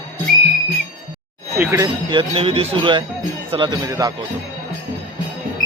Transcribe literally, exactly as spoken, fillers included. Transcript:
इकडे यज्ञविधी सुरू आहे, चला तुम्ही ते दाखवतो.